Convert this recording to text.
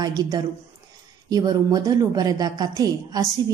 ಆಗಿದ್ದರು. ಇವರು ಮೊದಲು ಬರೆದ ಕಥೆ ಹಸಿವಿನ.